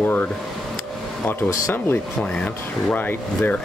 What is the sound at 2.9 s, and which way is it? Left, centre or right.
Speech, left.